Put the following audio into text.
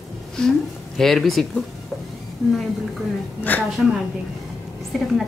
Hair भी सीख लूँ? नहीं बिल्कुल नहीं, नताशा मार देगी। सिर्फ।